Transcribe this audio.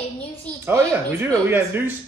New seats. Oh yeah, we do. We got new.